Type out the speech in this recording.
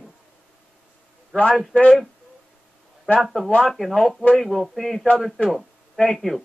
Drive safe, best of luck, and hopefully we'll see each other soon. Thank you.